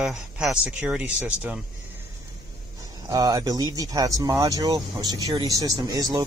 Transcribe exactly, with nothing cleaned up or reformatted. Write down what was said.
P A T security system. Uh, I believe the P A T S module or security system is located.